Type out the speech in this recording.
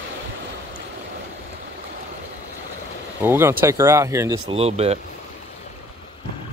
Well, we're gonna take her out here in just a little bit.